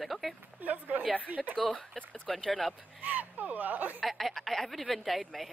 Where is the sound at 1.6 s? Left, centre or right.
Left.